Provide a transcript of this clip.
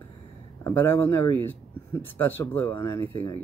But I will never use special blue on anything again.